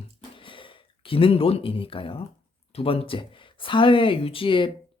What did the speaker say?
기능론이니까요. 두 번째, 사회 유지에